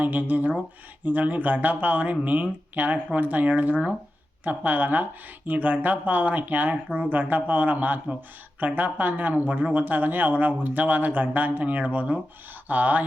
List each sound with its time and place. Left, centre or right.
0.0 s speech: right